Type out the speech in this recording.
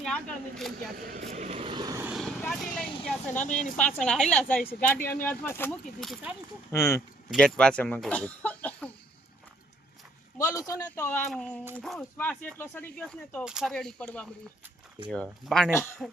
આગળ નીકળી ગયા છે, ગાડી લઈને ગયા છે ને અમે એની પાછળ હાલ્યા જાય છે. ગાડી અમે અધવચ્ચે મૂકી દીધી, સારું છે. ગેટ પાસે મૂકી દીધી. બોલું છું ને તો આમ હું શ્વાસ એટલો સડી ગયો છે ને તો ખરેડી પડવા મળી. પાણી.